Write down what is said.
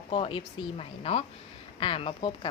ก็ FC ใหม่เนาะ มาพบกับ